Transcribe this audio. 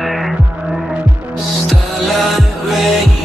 Starlight rain.